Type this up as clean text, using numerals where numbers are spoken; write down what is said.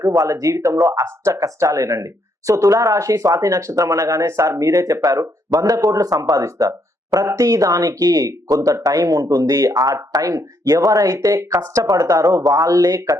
వాళ్ళ జీవితంలో అష్ట కష్టాలేనండి. సో తులారాశి స్వాతి నక్షత్రం అనగానే సార్ మీరే చెప్పారు 100 కోట్లు సంపాదిస్తారు. ప్రతి దానికి కొంత టైం ఉంటుంది. ఆ టైం ఎవరైతే కష్టపడతారో వాళ్ళే.